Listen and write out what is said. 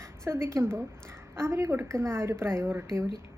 ശ്രദ്ധിക്കുമ്പോൾ അവർ കൊടുക്കുന്ന ആ ഒരു പ്രയോറിറ്റി.